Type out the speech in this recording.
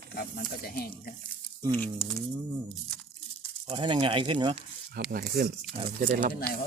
ครับมันก็จะแห้งครับ อืม พอให้มันหงายขึ้นเนาะ ครับหงายขึ้นจะได้รับ ขึ้นในเพราะ